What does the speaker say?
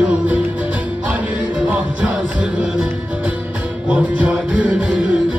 Ali bahçesinin gonca gülü.